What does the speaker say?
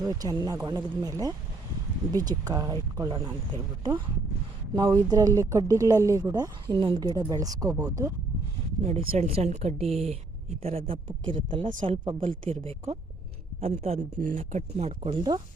ಚೆನ್ನಾಗಿ ಒಣಗಿದ ಮೇಲೆ ಬೀಜಕ್ಕೆ ಇಟ್ಕೊಳ್ಳೋಣ ಅಂತೇಳ್ಬಿಟ್ಟು ನಾವು ಇದರಲ್ಲಿ ಕಡ್ಡಿಗಳಲ್ಲಿ ಕೂಡ ಇನ್ನೊಂದು ಗಿಡ ಬೆಳೆಸ್ಕೋಬೋದು. ನೋಡಿ, ಸಣ್ಣ ಸಣ್ಣ ಕಡ್ಡಿ ಈ ಥರ ದಪ್ಪಕ್ಕಿರುತ್ತಲ್ಲ, ಸ್ವಲ್ಪ ಬಲ್ತಿರಬೇಕು ಅಂತ ಅದನ್ನ ಕಟ್ ಮಾಡಿಕೊಂಡು.